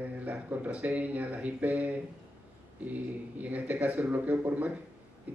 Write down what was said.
Las contraseñas, las IP y en este caso el bloqueo por MAC. Y